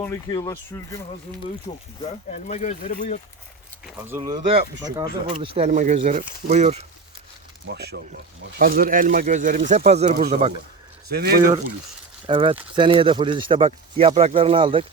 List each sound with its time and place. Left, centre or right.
0.0 s speech: centre
2.0 s speech: left
3.8 s speech: centre
4.2 s speech: right
7.7 s speech: right
12.2 s speech: right